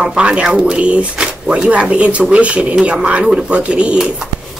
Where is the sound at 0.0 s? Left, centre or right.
Centre.